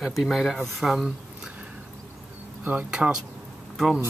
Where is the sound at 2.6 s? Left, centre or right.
Right.